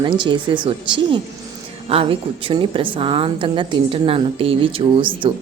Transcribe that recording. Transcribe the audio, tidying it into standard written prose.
చేసేసి వచ్చి అవి కూర్చుని ప్రశాంతంగా తింటున్నాను టీవీ చూస్తూ.